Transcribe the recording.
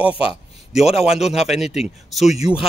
Offer. The other one don't have anything. So you have.